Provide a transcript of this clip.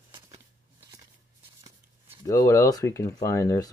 Go what else we can find. There's